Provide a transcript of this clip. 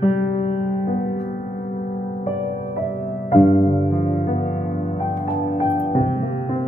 (no speech)